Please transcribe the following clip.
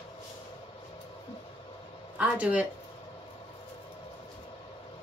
I do it.